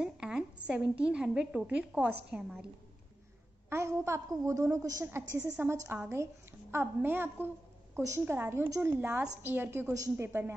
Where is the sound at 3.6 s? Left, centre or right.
Right.